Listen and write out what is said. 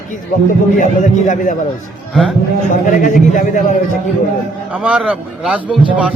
কি বক্তব্য, কি আপনাদের কি দাবি দাবা রয়েছে? হ্যাঁ? সরকারের কাছে কি দাবি দাবা রয়েছে, কি বলবেন? আমার রাজবংশী ভাষা।